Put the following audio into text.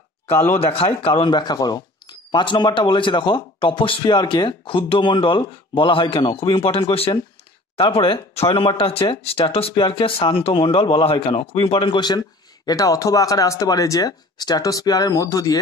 কালো দেখায়, কারণ ব্যাখ্যা করো। 5 নম্বরটা বলেছে দেখো, ট্রপোস্ফিয়ারকে ক্ষুদ্রমণ্ডল বলা হয় কেন? খুব ইম্পর্টেন্ট কোয়েশ্চেন। তারপরে 6 নম্বরটা হচ্ছে স্ট্র্যাটোস্ফিয়ারকে শান্ত মণ্ডল বলা হয় কেন? খুব ইম্পর্টেন্ট কোয়েশ্চেন। এটা অথবা আকারে আসতে পারে যে স্ট্র্যাটোস্ফিয়ারের মধ্য দিয়ে।